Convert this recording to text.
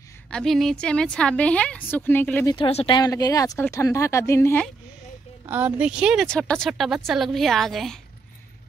अभी नीचे में छाबे हैं, सूखने के लिए भी थोड़ा सा टाइम लगेगा, आजकल ठंडा का दिन है। और देखिए छोटा छोटा बच्चा लोग भी आ गए।